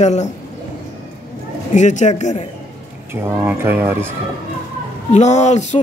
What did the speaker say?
ये चेक करें। क्या आँख है यार इसकी। लाल।